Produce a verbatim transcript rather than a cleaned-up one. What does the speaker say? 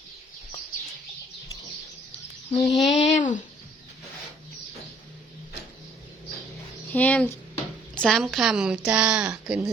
มือแฮม แฮม สามค่ำจ้าขึ้น.